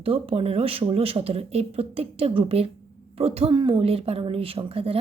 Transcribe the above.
15, 16, 17 এই প্রত্যেকটা গ্রুপের প্রথম মৌলের পারমাণবিক সংখ্যা দ্বারা।